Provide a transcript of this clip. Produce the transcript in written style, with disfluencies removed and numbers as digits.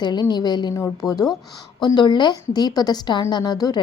ಹೇಳಿ ನೀವೇ ಇಲ್ಲಿ ನೋಡ್ಬೋದು. ಒಂದೊಳ್ಳೆ ದೀಪದ ಸ್ಟ್ಯಾಂಡ್ ಅನ್ನೋದು.